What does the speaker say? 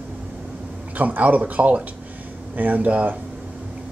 Come out of the collet, and